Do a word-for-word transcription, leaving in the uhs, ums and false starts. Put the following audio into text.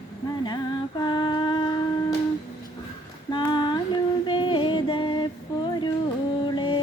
മനാപാ നാലു വേദ പൊരുളേ.